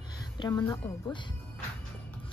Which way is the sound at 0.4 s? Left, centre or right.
Centre.